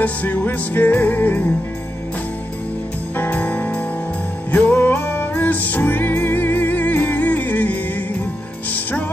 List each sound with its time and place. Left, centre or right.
0.0 s music: left
3.2 s music: left